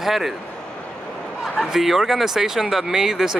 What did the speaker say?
Headed. The organization that made this